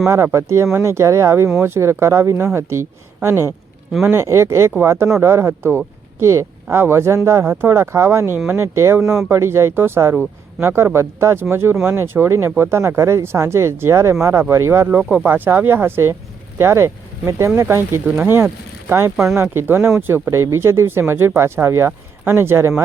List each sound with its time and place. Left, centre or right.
0.1 s speech: right
14.8 s speech: centre